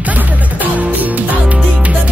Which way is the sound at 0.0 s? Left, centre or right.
Right.